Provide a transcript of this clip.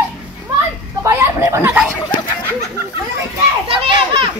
Man, kabayan mo na kayo.